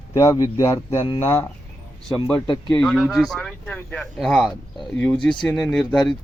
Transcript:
त्या विद्यार्थ्यांना 100% UGC 2022चे विद्यार्थी. हा, UGCने निर्धारित.